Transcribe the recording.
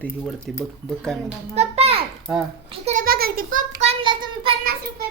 ते ही वडते बघ बघ काय म्हणते. पप्पा. हा. इकडे बघा, ते पॉपकॉर्नला तुम्ही 50 रुपये.